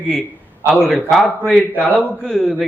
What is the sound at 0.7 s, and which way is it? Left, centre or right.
Speech, centre.